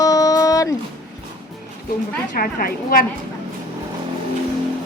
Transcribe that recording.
น ตูมกับผู้ชายสายอ้วน